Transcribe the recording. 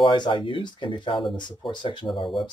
I used can be found in the support section of our website.